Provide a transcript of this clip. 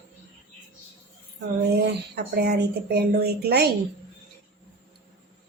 હવે આપણે આ રીતે પેંડો એક લઈ.